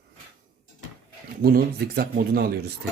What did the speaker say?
Bunu zikzak moduna alıyoruz.